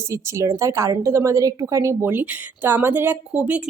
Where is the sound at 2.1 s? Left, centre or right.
Right.